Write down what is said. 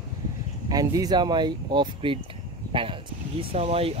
And these are my off-grid panels. These are my